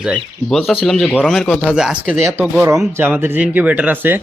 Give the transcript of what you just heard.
যায়। বলতেছিলাম যে গরমের কথা, যে আজকে যে এত গরম যে আমাদের যে ইনকিউবেটর আছে।